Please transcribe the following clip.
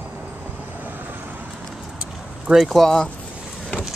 Gray cloth.